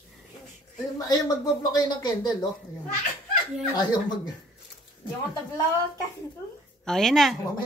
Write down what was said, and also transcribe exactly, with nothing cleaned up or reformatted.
Ayun, ayun, magbo-blow kayo ng candle, oh. Ayun. Ayaw mag... You want to blow a candle? Oh, yan na. Mamaya.